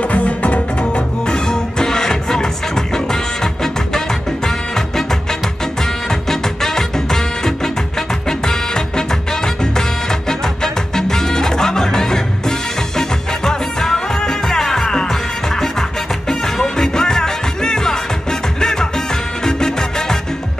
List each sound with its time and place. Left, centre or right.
0.0 s music: left
0.7 s music: left